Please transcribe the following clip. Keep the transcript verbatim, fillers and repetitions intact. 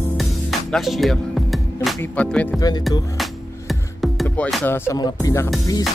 Last year, yung FIFA twenty twenty-two, ito po ay isa sa mga pinaka-busy.